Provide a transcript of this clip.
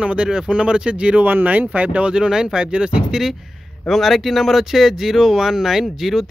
আমাদের phone number হচ্ছে 01950095063 এবং আরেকটি নাম্বার হচ্ছে 01903।